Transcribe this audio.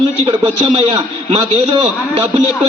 నుంచి ఇక్కడికి వచ్చామయ్యా, మాకేదో డబ్బులు ఎక్కువ.